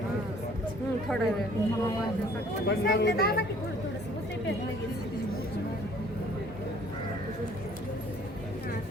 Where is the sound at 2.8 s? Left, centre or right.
Left.